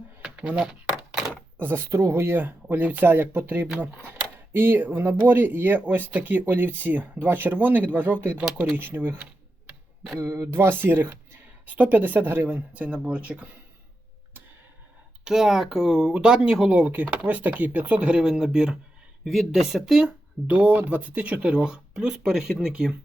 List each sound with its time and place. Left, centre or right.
0.2 s a sound: centre
1.3 s door: right
1.9 s speech: right
10.2 s speech: right
10.5 s speech: right; by 13.6 s centre
15.2 s speech: centre
16.7 s speech: right